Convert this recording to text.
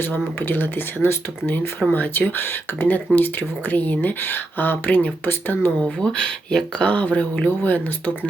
З вами поділитися наступною інформацією. Кабінет міністрів України прийняв постанову, яка врегульовує наступне.